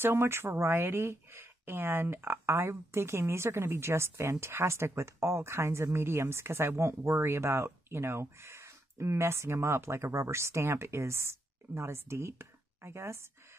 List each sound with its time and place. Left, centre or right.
0.0 s speech: right